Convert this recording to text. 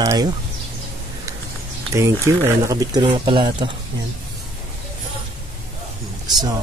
Tayo. Thank you. Ayan, nakabit ko na nga pala ito. Ayan. So,